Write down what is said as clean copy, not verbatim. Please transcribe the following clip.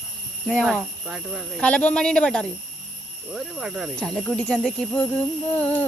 എന്നാ ഞാൻ പാട്ട് പാടാ. കലഭമണീന്റെ പാട്ടറിയോ? ഒരു പാട്ടറിയാം. ചാലക്കുടി ചന്തയ്ക്ക് പോകുമ്പോ.